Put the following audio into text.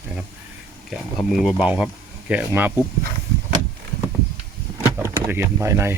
นะครับ แกะทำมือเบาๆครับ แกะออกมาปุ๊บ ครับก็จะเห็นภายใน